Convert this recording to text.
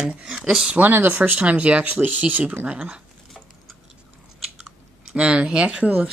This is one of the first times you actually see Superman. And he actually looks